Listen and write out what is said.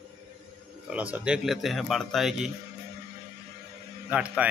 थोड़ा सा देख लेते हैं बढ़ता है कि घटता है।